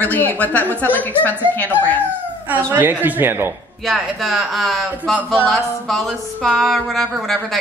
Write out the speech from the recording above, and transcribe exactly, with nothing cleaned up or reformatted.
Really, what's that? What's that like expensive candle brand? Uh, Yankee Candle. Yeah, the uh, Voluspa, Voluspa or whatever, whatever that.